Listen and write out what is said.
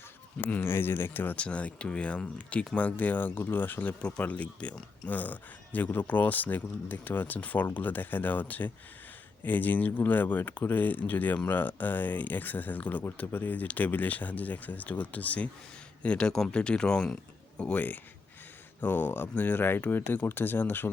এই যে দেখতে পাচ্ছেন আরেকটি ব্যায়াম, টিক মার্ক দেওয়াগুলো আসলে প্রপারলি ব্যায়াম, যেগুলো ক্রস, যেগুলো দেখতে পাচ্ছেন ফল্টগুলো দেখা দেওয়া হচ্ছে। এই জিনিসগুলো অ্যাভয়েড করে যদি আমরা এই এক্সারসাইজগুলো করতে পারি, এই যে টেবিলের সাহায্যে যে এক্সারসাইজটা করতেছি, এটা completely wrong way. তো আপনি যদি রাইট ওয়েতে করতে চান আসলে।